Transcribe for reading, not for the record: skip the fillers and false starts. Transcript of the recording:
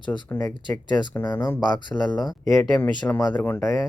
చూసుకునే చెక్ చేసుకున్నాను. బాక్సులలో ATM machine మాదిరిగా ఉంటాయి.